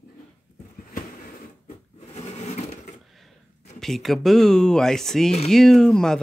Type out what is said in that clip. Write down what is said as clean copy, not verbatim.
Peekaboo, I see you, mother.